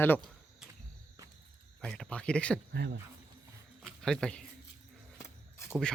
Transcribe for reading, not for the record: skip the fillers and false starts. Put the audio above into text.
Hello ভাই, একটা পাখি দেখছেন? হ্যাঁ ভাই। খালিদ ভাই, খুবই।